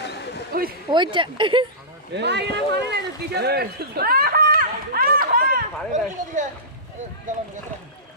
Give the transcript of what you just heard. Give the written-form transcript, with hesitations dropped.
ওইটা।